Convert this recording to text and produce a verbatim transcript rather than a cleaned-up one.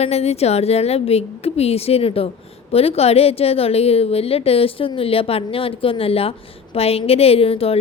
ഇത് ചാർജ് നല്ല big piece കേട്ടോ. അപ്പോൾ ഒരു കടി വെച്ചാൽ തൊള്ളി വലിയ ടേസ്റ്റ് ഒന്നുമില്ല, പറഞ്ഞ മാതിരിക്കൊന്നുമല്ല, ഭയങ്കര എരിവ്. തൊള്ള.